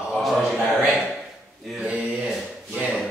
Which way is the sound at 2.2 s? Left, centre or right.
Centre.